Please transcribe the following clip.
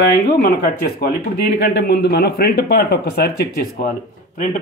Drawing మనం cut చేసుకోవాలి. ఇప్పుడు దీనికంటే ముందు మనం ఫ్రంట్ పార్ట్ ఒక్కసారి చెక్ చేసుకోవాలి. ఫ్రంట్